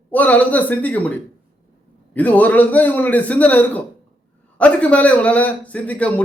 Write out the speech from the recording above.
ஓரளவுக்கு தான் சிந்திக்க முடியும். இது ஓரளவுக்கு தான் இவங்களுடைய சிந்தனை இருக்கும். அதுக்கு மேலே இவங்களால சிந்திக்க முடியாது.